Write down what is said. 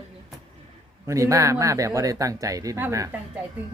มื้อนี้มาแบบบ่ได้ตั้งใจที่นี่ มาบ่ มา ได้ตั้งใจตึง